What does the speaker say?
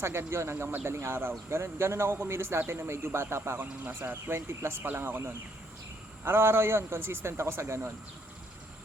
Sagad yon hanggang madaling araw. Ganun ako kumilos dati na medyo bata pa ako nung nasa 20 plus pa lang ako noon. Araw-araw yon, consistent ako sa ganon.